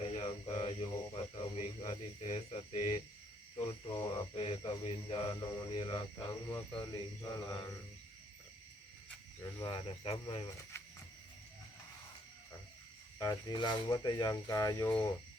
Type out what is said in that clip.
Ayaṃ kāyo paṭhaviṃ adhisessati, chuddho apetaviññāṇo niratthaṃ va kaliṅgaraṃ. นั้นว่านะ ซ้ำไว้ว่า Aciraṃ vatayaṃ kāyo